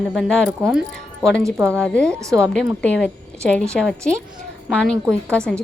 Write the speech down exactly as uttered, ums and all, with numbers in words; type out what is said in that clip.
பந்தாக இருக்கும், உடஞ்சி போகாது. ஸோ அப்படியே முட்டையை வ சைடிஷாக வச்சு மார்னிங் குயிக்காக செஞ்சு.